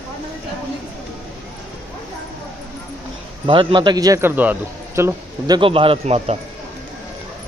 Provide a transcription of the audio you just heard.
भारत माता की जय कर दो आदू। चलो देखो भारत माता।